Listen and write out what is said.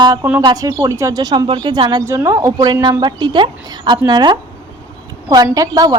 কোনো গাছের পরিচর্যা সম্পর্কে জানার জন্য ওপরের নাম্বারটিতে আপনারা কন্ট্যাক্ট বা।